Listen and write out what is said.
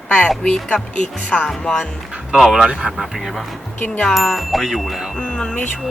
8 week กับอีก 3 วัน ตลอดเวลาที่ผ่านมาเป็นไงบ้าง กินยา ไม่อยู่แล้ว มันไม่ช่